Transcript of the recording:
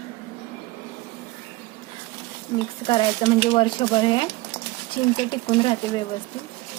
Mix करायचं म्हणजे वर्षभर हे चिंच टिकून राहते व्यवस्थित.